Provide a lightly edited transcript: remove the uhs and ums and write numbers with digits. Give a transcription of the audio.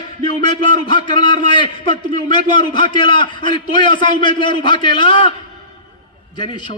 मी उमेदवार उभा करणार नाही, पण तुम्ही उमेदवार उभा केला आणि तोही असा उमेदवार उभा केला ज्यांनी.